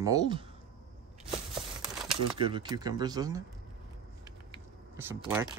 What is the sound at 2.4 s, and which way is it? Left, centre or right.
Speech, centre.